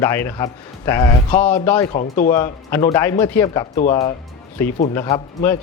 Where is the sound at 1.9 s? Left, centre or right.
Left.